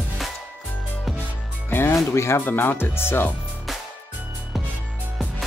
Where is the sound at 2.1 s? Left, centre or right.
Left.